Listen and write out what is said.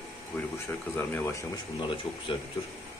Kuyruk uçları kızarmaya başlamış. Bunlar da çok güzel bir tür.